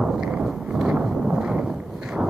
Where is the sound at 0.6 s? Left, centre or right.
Centre.